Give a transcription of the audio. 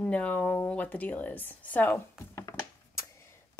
Know what the deal is. So.